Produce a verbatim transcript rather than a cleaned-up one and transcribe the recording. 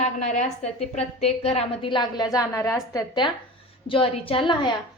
लागणाऱ्या असतात, ते प्रत्येक घरामध्ये लागल्या जाणाऱ्या असतात त्या ज्वारीच्या लाह्या.